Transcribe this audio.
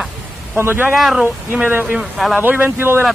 Cuando yo agarro y a las 2:22 de la